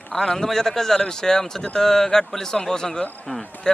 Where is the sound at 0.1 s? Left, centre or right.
Centre.